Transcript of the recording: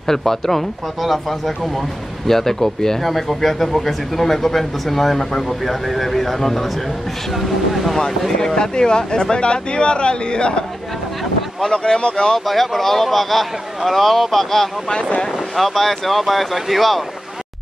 El patrón. Para todas las fans, ¿cómo? Ya te copié. Ya me copiaste porque si tú no me copias, entonces nadie me puede copiar. Ley de vida, no te la sé. Expectativa, expectativa, realidad. Cuando creemos que vamos para allá, pero vamos para acá. Ahora vamos para acá. Vamos para ese. Vamos para ese, vamos para ese. Aquí vamos.